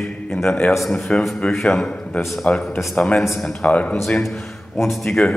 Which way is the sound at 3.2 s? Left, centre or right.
Centre.